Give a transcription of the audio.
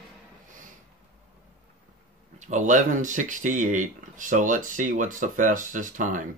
11:68, so let's see what's the fastest time.